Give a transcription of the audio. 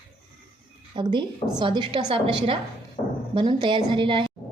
अगदी स्वादिष्ट असा आपला शिरा बनवून तयार झालेला आहे.